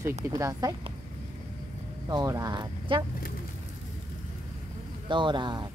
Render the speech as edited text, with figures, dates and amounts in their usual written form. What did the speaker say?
所行ってください。トラちゃん。トラ。